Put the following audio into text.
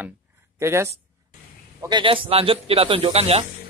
Oke guys. Oke guys, lanjut kita tunjukkan ya.